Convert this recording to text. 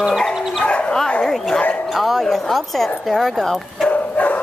Oh, you're happy. Oh, yes, all set. There I go.